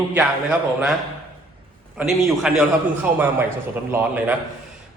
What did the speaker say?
ทุกอย่างเลยครับผมนะ อันนี้มีอยู่คันเดียวนะครับเพิ่งเข้ามาใหม่สดๆร้อนๆเลยนะ